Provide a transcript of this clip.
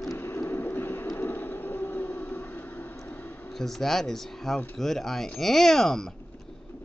Because that is how good I am.